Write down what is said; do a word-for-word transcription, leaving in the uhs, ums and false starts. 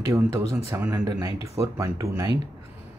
One thousand seven hundred ninety four point two nine.